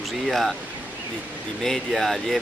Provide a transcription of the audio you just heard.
Di media lieve.